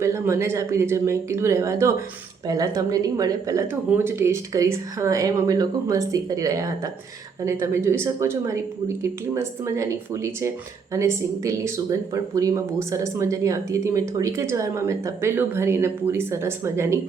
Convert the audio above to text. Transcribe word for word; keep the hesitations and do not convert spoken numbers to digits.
પહેલાં મને જ આપી દેજો. મેં કીધું, રહેવા દો, પહેલાં તમને નહીં મળે, પહેલાં તો હું જ ટેસ્ટ કરીશ. હા, એમ અમે લોકો મસ્તી કરી રહ્યા હતા. અને તમે જોઈ શકો છો, મારી પૂરી કેટલી મસ્ત મજાની ફૂલી છે અને સિંગતેલની સુગંધ પણ પૂરીમાં બહુ સરસ મજાની આવતી હતી. મેં થોડીક જ વારમાં મેં તપેલું ભરીને પૂરી સરસ મજાની.